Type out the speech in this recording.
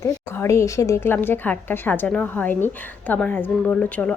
ঘরে এসে দেখলাম যে খাটটা সাজানো হয়নি, তো আমার হাজব্যান্ড বললো চলো।